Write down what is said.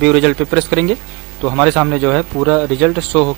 View result पे press करेंगे तो हमारे सामने जो है पूरा रिजल्ट शो।